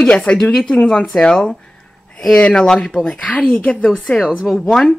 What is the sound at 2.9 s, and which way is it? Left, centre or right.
Speech, left.